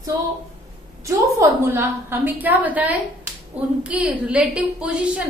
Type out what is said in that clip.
सो जो फॉर्मूला हमें क्या बताए, उनकी रिलेटिव पोजीशन।